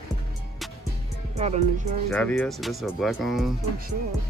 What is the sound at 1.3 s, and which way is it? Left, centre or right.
Speech, right.